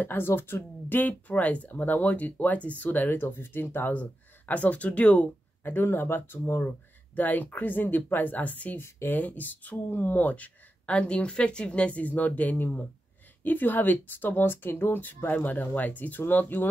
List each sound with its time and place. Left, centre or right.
0.0 s speech: left
3.9 s speech: left
5.6 s speech: left
7.2 s speech: left
15.3 s speech: left